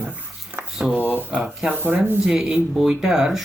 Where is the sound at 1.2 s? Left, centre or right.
Right.